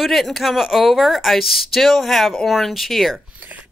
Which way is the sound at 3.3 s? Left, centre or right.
Right.